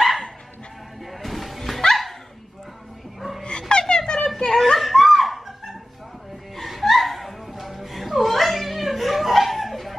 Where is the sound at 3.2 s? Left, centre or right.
Centre.